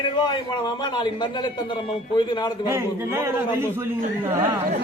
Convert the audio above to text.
500 ரூபா வாங்கி போன மாமா, நாளைக்கு மறுநாளே தந்துடுறேன் மாமா. போயிட்டு நாடகத்துக்கு வரும்போது. இதெல்லாம் வெளியே சொல்லிங்க.